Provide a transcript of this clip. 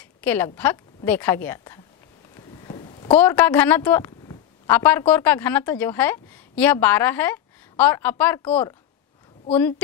के लगभग देखा गया था। कोर का घनत्व, अपर कोर का घनत्व जो है यह 12 है और अपर कोर 29।